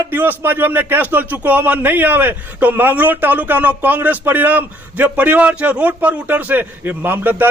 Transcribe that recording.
દિવસમાં જો એમને કેશ ડોલ ચૂકવવામાં નહીં આવે તો માંગરોળ તાલુકાનો કોંગ્રેસ પરિણામ જે પરિવાર છે રોડ પર ઉતરશે. એ મામલતદાર.